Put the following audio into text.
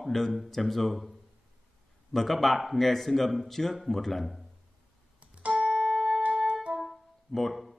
Đơn chấm rô. Mời các bạn nghe xướng âm trước một lần. 1.